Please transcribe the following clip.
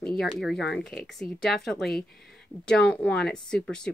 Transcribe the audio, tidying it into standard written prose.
Your yarn cake. So you definitely don't want it super, super